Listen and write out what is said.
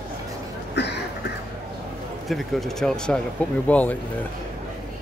Difficult to tell outside. I put my wallet there.